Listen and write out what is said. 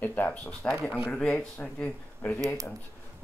Etaps of study and graduate study, graduate and